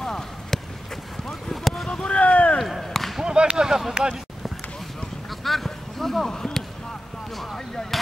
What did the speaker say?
Kurwa, jeszcze Kasper! Kasper!